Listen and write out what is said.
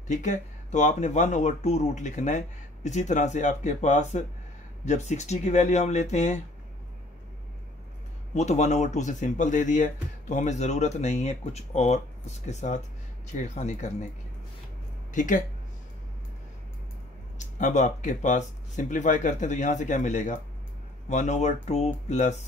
ठीक है, तो आपने 1/2 रूट लिखना है। इसी तरह से आपके पास जब 60 की वैल्यू हम लेते हैं वो तो 1/2 से सिंपल दे दी है, तो हमें ज़रूरत नहीं है कुछ और उसके साथ छेड़खानी करने की। ठीक है, अब आपके पास सिंप्लीफाई करते हैं तो यहाँ से क्या मिलेगा, 1/2 प्लस।